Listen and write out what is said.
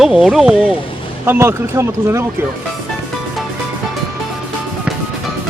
너무 어려워. 한번 그렇게 한번 도전해볼게요.